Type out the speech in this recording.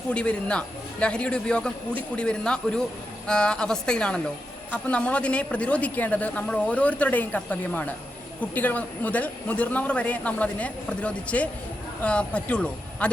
കൂടി വരുന്ന ലഹരിയുടെ ഉപയോഗം കൂടിക്കൂടി വരുന്ന ഒരു അവസ്ഥയിലാണല്ലോ. അപ്പം നമ്മളതിനെ പ്രതിരോധിക്കേണ്ടത് നമ്മൾ ഓരോരുത്തരുടെയും കർത്തവ്യമാണ്. കുട്ടികൾ മുതൽ മുതിർന്നവർ വരെ നമ്മളതിനെ പ്രതിരോധിച്ച് പറ്റുള്ളൂ. അത്.